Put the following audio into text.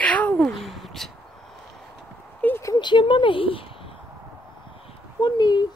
Cold. Are you coming to your mummy? Mummy.